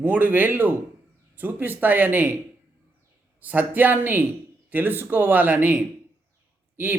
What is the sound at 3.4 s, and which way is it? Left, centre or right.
Speech, right.